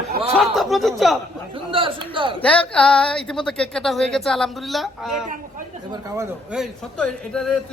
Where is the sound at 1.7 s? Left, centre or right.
Centre.